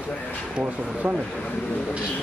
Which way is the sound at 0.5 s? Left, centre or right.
Right.